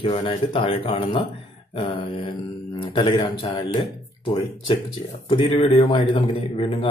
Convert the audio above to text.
ായിട്ട് താഴെ കാണുന്ന ടെലഗ്രാം ചാനലിൽ പോയി ചെക്ക് ചെയ്യാം. പുതിയൊരു വീഡിയോയുമായിട്ട് നമുക്കിനി വീണ്ടും കാണാം.